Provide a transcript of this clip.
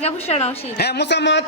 বুশরা নওশিন। হ্যাঁ, মোসাম্মদ।